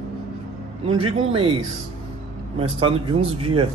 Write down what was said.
Não digo um mês, mas tá de uns dias.